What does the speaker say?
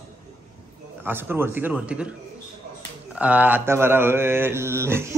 असं कर, वरती कर, वरती कर. आता बरा होईल.